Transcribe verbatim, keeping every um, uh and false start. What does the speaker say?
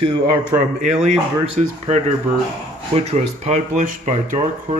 Two are from Alien versus. Predator, which was published by Dark Horse.